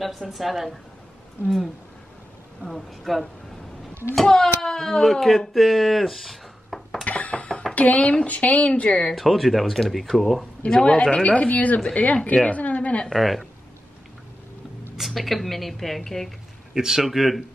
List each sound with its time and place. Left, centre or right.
0.3 s speech: centre
2.6 s speech: centre
4.3 s speech: centre
5.5 s a sound: centre
7.1 s a sound: left
7.7 s speech: left
9.1 s speech: centre
10.6 s speech: left
12.4 s a sound: left
13.1 s speech: centre
15.0 s speech: centre
16.7 s speech: centre